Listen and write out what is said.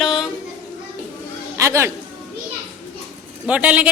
આગળ બોટલને.